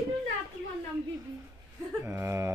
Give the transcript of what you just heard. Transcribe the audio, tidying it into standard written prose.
তোমার নাম বিবি।